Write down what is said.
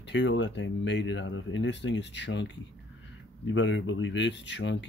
Material that they made it out of, and this thing is chunky. You better believe it, it's chunky.